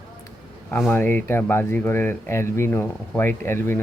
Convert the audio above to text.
আমার এইটা বাজিগরের albino, white albino.